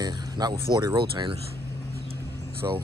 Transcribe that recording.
Not with 40 rotainers. So